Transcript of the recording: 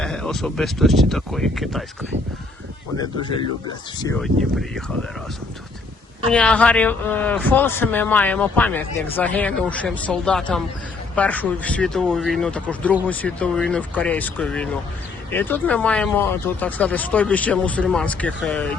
Особистості такої китайської. Вони дуже люблять. Всі одні приїхали разом тут. У Ніагарі Фолс ми маємо пам'ятник загинувшим солдатам Першу світову війну, також Другу світову війну, в Корейську війну. І тут ми маємо, тут, так сказати, стойбище мусульманських.